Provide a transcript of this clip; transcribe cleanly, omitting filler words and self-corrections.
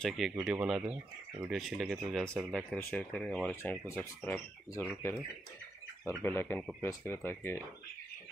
कि एक वीडियो बना दूँ। वीडियो अच्छी लगे तो ज़्यादा से ज़्यादा लाइक करें, शेयर करें, हमारे चैनल को सब्सक्राइब ज़रूर करें और बेल आइकन को प्रेस करें ताकि।